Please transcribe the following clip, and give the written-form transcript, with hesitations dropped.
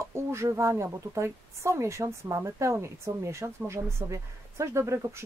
używania, bo tutaj co miesiąc mamy pełnię i co miesiąc możemy sobie coś dobrego